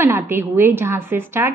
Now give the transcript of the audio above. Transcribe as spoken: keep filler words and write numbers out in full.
बनाते हुए जहाँ से स्टार्ट।